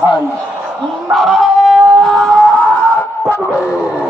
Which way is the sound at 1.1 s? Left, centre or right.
Centre.